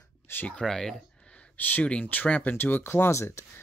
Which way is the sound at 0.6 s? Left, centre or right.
Centre.